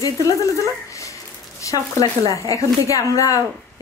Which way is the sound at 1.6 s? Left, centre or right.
Left.